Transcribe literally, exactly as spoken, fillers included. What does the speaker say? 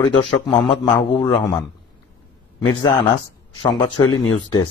পরিদর্শক Mohammad Mahbubur Rahman. Mirza Anas, সংবাদশৈলী news desk.